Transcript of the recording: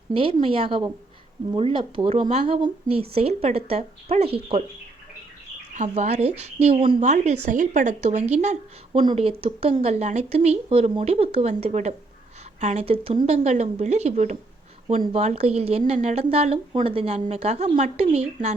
நேர்மையாகவும் உள்ளபூர்வமாகவும் நீ செயல்படுத்த பழகிக்கொள். அவ்வாறு நீ உன் வாழ்வில் செயல்பட துவங்கினால் உன்னுடைய துக்கங்கள் அனைத்துமே ஒரு முடிவுக்கு வந்துவிடும். அனைத்து துன்பங்களும் விலகிவிடும். உன் வாழ்க்கையில் என்ன நடந்தாலும் உனது நன்மைக்காக மட்டுமே நான்.